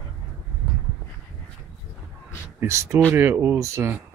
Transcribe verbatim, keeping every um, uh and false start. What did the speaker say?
История of the.